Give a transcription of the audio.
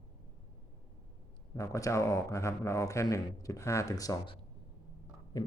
เราก็จะเอาออกนะครับ เราเอาแค่ 1.5 ถึง 2